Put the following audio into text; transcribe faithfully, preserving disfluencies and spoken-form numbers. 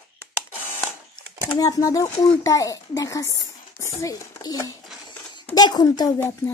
আমি আপনাদের উল্টা দেখাচ্ছি, দেখুন তবে আপনারা।